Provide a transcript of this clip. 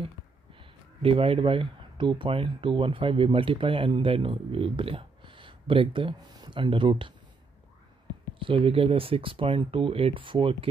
Divide by 2.215, we multiply and then we break the under root. So we get the 6.284